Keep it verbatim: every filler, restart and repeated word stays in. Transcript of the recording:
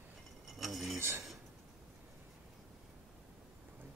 One of these.